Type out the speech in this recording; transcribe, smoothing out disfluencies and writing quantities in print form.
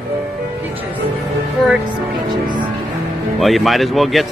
Peaches. Horrocks peaches. Well, you might as well get